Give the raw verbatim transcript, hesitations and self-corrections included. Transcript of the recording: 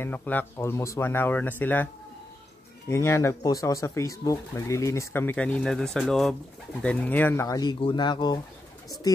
ten o'clock, almost one hour na sila. Yun nga, nag-post ako sa Facebook, naglilinis kami kanina dun sa loob. And then ngayon, nakaligo na ako. Still,